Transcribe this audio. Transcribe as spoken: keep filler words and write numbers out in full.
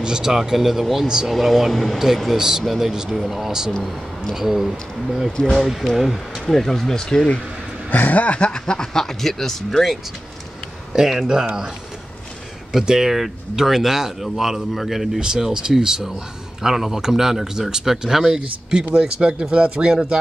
Just talking to the one cell that I wanted to take this, man, they just do an awesome, the whole backyard thing. Here comes Miss Kitty. Getting us some drinks. And, uh, but they're, during that, a lot of them are gonna do sales too, so I don't know if I'll come down there because they're expecting, how many people they expecting for that? three hundred thousand?